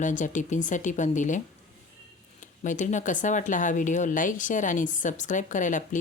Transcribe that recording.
मुलांच्या टिफिनसाठी पण दिले. मैत्रिणी, कसा वाटला हा video? Like, share आणि सबस्क्राईब करायला प्लीज.